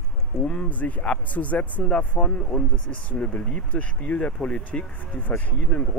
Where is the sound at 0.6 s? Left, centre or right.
Left.